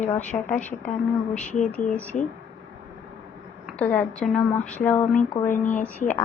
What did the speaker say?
রসাটা সেটা আমি বসিয়ে দিয়েছি। তো তার জন্য মশলাও আমি করে নিয়েছি।